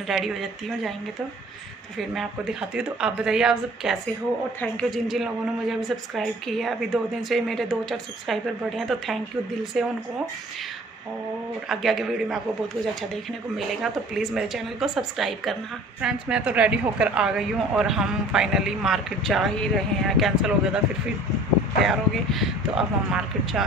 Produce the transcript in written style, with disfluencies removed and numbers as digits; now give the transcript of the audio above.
Ready हो जाती हूँ, जाएंगे तो फिर मैं आपको दिखाती हूँ। तो आप बताइए आप सब कैसे हो, और thank you जिन जिन लोगों ने मुझे अभी सब्सक्राइब किया है। अभी 2 दिन से ही मेरे 2-4 सब्सक्राइबर बढ़े हैं, तो thank you दिल से उनको। और आगे आगे वीडियो में आपको बहुत कुछ अच्छा देखने को मिलेगा, तो प्लीज़ मेरे चैनल को सब्सक्राइब करना। फ्रेंड्स मैं तो रेडी होकर आ गई हूँ और हम फाइनली मार्केट जा ही रहे हैं। कैंसिल हो गया था, फिर तैयार हो गए, तो अब हम मार्केट जा।